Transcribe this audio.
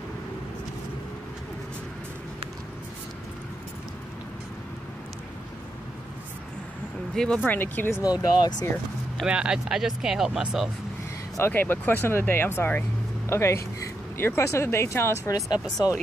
People bring the cutest little dogs here. I mean, I just can't help myself. Okay, but question of the day. I'm sorry. Okay, your question of the day challenge for this episode.